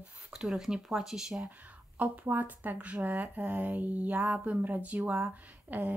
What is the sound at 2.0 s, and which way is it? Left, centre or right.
Speech, right.